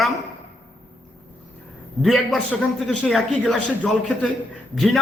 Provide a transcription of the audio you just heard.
দুই একবার সেখান থেকে সেই একই গ্লাসে জল খেতে ঘৃণা।